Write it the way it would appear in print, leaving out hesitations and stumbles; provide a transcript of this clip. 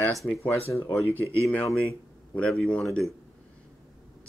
Ask me questions, or you can email me, whatever you want to do.